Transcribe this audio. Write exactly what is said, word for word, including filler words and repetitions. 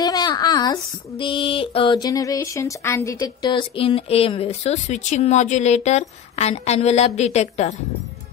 They may ask the uh, generations and detectors in A M wave. So switching modulator and envelope detector.